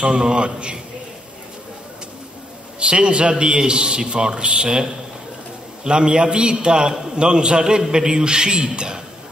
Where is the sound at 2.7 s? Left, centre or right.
Right.